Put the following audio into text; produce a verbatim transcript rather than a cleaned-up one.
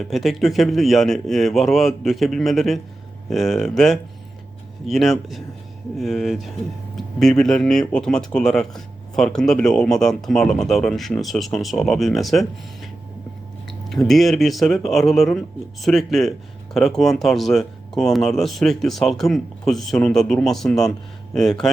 Petek dökebilir, yani e, varroa dökebilmeleri e, ve yine e, birbirlerini otomatik olarak farkında bile olmadan tımarlama davranışının söz konusu olabilmesi. Diğer bir sebep arıların sürekli kara kovan tarzı kovanlarda sürekli salkım pozisyonunda durmasından e,